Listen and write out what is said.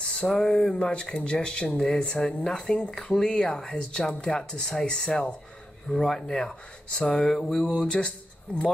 So much congestion there, so nothing clear has jumped out to say sell right now. So we will just